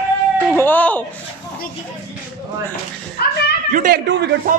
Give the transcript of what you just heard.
Oh! You take two wickets.